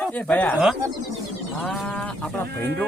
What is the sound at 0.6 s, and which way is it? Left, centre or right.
Speech, centre.